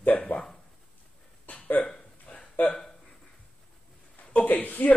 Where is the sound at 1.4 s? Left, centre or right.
Left.